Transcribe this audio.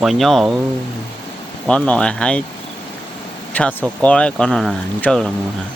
Puas nyob, kob no haib tshaj txhua kob lawm, kob no na ntsawj los mus na.